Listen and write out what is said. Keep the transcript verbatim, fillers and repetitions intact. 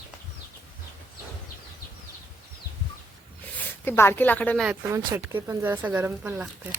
ते बारकी लाकडं नाही आहेत, पण चटके पण जरासं गरम पण लागते.